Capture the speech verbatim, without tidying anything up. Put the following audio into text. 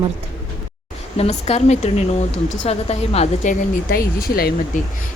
नमस्कार मैत्रिणींनो, तुमचं स्वागत आहे माझं चॅनल नीता इजी शिलाईमध्ये.